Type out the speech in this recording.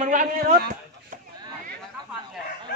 Mình qua nghe đó.